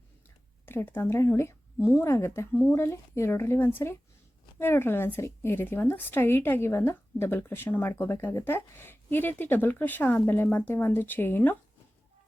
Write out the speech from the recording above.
Thread ತಂದರೆ ನೋಡಿ ಮೂರಾಗುತ್ತೆ. ಮೂರಲ್ಲಿ ಎರಡರಲ್ಲಿ ಒಂದು ಸರಿ, ಎರಡರಲ್ಲಿ ಒಂದು ಸರಿ ಈ ರೀತಿ ಒಂದು ಸ್ಟ್ರೈಟಾಗಿ ಒಂದು ಡಬಲ್ ಕ್ರೋಶನ ಮಾಡ್ಕೋಬೇಕಾಗುತ್ತೆ. ಈ ರೀತಿ ಡಬಲ್ ಕ್ರೋಶ ಆದಮೇಲೆ ಮತ್ತೆ ಒಂದು ಚೈನು.